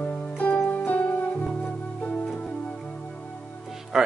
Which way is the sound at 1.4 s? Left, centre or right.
Centre.